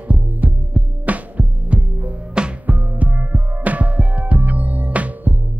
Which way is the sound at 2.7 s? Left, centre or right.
Right.